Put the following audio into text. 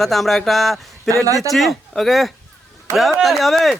আমরা একটা প্লেট দিচ্ছি। ওকে, যাও, তাহলে হবে।